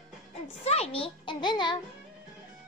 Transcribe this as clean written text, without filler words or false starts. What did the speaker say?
And Shiny and then.